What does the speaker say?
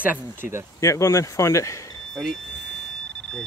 70 though. Yeah, go on then, find it. Ready?